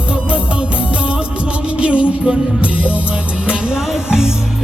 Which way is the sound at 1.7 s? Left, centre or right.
Right.